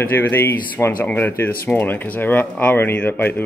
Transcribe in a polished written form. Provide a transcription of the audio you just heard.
To do with these ones that I'm going to do this morning, because they are only like the